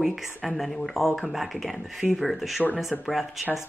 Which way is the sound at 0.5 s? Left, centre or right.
Centre.